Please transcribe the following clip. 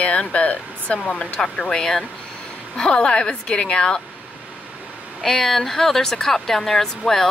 In, but some woman talked her way in while I was getting out. And oh, there's a cop down there as well.